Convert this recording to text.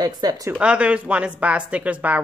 Except two others. One is by Stickers by